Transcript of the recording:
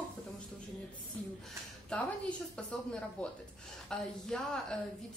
Потому что уже нет сил. Там они еще способны работать. Я видела.